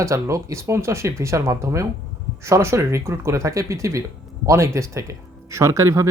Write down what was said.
হাজার লোক স্পন্সরশিপ ভিসার মাধ্যমেও সরাসরি রিক্রুট করে থাকে পৃথিবীর অনেক দেশ থেকে। সরকারিভাবে।